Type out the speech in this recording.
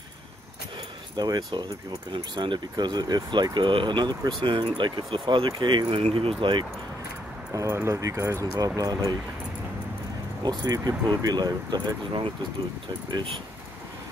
That way so other people can understand it, because if like another person, like if the father came and he was like, oh, I love you guys and blah blah, like mostly people would be like, what the heck is wrong with this dude type ish.